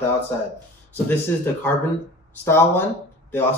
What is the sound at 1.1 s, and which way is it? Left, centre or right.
Speech, centre.